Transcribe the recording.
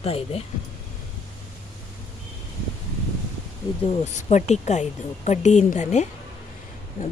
ಇದೆ. ಇದು ಸ್ಫಟಿಕ, ಇದು ಕಡ್ಡಿಯಿಂದನೇ.